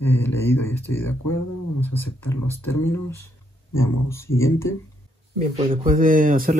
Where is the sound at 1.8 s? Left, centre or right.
Centre.